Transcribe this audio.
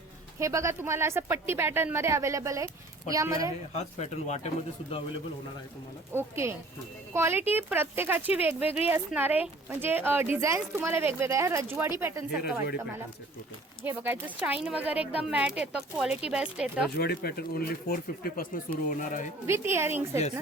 हे बघा, तुम्हाला असं पट्टी पॅटर्न मध्ये अवेलेबल आहे. यामध्ये पट्टी आहे. हाच पॅटर्न वाट्यामध्ये सुद्धा अवेलेबल होणार आहे तुम्हाला. ओके, क्वालिटी प्रत्येकाची वेगवेगळी असणार आहे, म्हणजे डिझाईन्स तुम्हाला वेगवेगळ्या आहे. रजवाडी पॅटर्न सारखं हे रजवाडी वाटतं मला. Pattern total. हे बघा, याचं शाईन वगैरे एकदम मॅट येतं, क्वालिटी बेस्ट येतं. रजवाडी पॅटर्न ओनली 450 पासून सुरू होणार आहे. विथ इयरिंग्स आहेत ना?